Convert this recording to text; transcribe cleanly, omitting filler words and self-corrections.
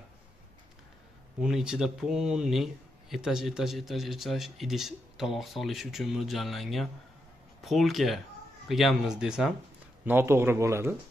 Buni ichida полный etaj, etaj, etaj, etaj idish tovoq solish uchun mo'ljallangan polka qilganmiz desam noto'g'ri bo'ladi.